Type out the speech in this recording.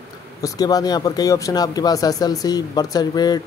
उसके बाद यहाँ पर कई ऑप्शन है आपके पास, SLC, birth certificate.